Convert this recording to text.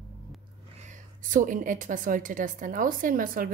So in etwa sollte das dann aussehen. Man soll